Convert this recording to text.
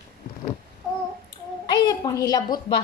Ay, panghilabot ba?